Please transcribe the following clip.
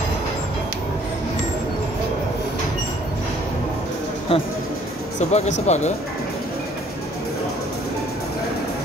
Ha. Să bagă, să bagă.